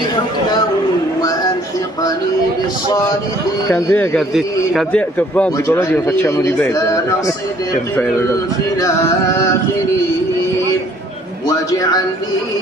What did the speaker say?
حكما وألحقني بالصالحين. Che Andrea che ha detto che poi Nicolò lo facciamo ripetere. Che bello. في الآخرين واجعلني.